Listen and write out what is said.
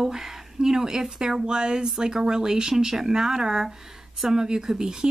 You know, if there was like a relationship matter, some of you could be